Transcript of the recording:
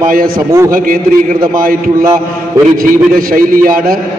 സമൂഹ കേന്ദ്രീകൃതമായിട്ടുള്ള ഒരു ജീവിത ശൈലിയാണ്.